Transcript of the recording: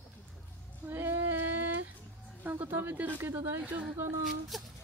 なんか食べてるけど大丈夫かな。